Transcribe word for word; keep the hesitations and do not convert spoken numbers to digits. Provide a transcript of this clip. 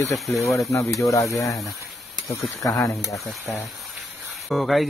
से फ्लेवर इतना बिजोड़ आ गया है ना, तो कुछ कहा नहीं जा सकता है। तो गाइस।